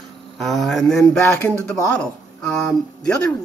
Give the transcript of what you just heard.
And then back into the bottle. The other